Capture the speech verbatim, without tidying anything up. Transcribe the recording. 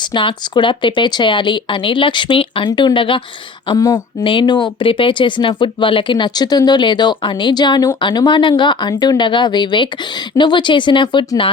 Snacks కూడా prepare చేయాలి అని లక్ష్మి అంటుండగా, అమ్మో నేను ప్రిపేర్ చేసిన ఫుడ్ వాళ్ళకి నచ్చుతుందో లేదో అని జాను అనుమానంగా అంటుండగా, వివేక్ నువ్వు చేసిన ఫుడ్ నా.